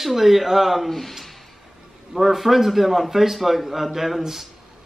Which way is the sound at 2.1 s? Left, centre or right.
Centre.